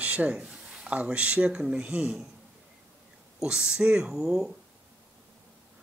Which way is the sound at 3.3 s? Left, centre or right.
Centre.